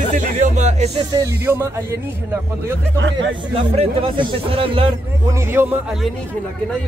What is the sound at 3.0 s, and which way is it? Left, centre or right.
Speech, right.